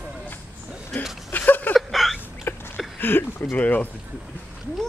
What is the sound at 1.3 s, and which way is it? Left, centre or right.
Chuckle, left.